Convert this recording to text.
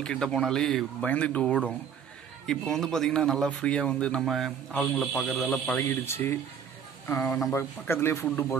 கிட்ட போனாலே பயந்துக்கிட்டு ஓடும். இப்போ வந்து பார்த்திங்கன்னா நல்லா ஃப்ரீயாக வந்து நம்ம ஆளுங்களை பார்க்குறதால பழகிடுச்சு. நம்ம பக்கத்துலேயே ஃபுட்டு போடுறோம்.